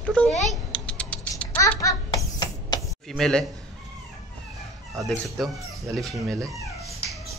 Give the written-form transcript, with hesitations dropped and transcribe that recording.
Female है, आप देख सकते हो, ये वाली फीमेल है।